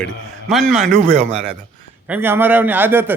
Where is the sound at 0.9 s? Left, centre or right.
Right.